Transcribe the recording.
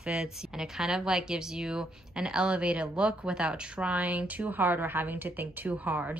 And it kind of like gives you an elevated look without trying too hard or having to think too hard.